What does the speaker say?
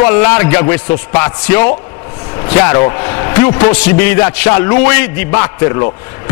Allarga questo spazio, chiaro? Più possibilità c'ha lui di batterlo.